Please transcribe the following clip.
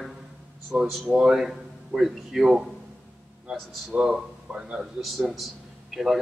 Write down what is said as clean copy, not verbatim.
Slowly squatting, weight the heel, nice and slow, fighting that resistance. Okay, like